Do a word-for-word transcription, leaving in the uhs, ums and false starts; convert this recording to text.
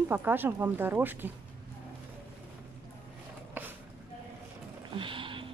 Покажем вам дорожки.